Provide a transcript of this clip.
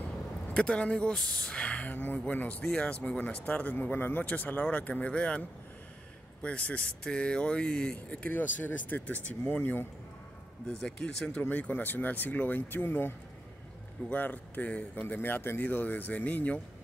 ¿Qué tal, amigos? Muy buenos días, muy buenas tardes, muy buenas noches a la hora que me vean. Pues hoy he querido hacer este testimonio desde aquí el Centro Médico Nacional Siglo XXI, lugar donde me ha atendido desde niño.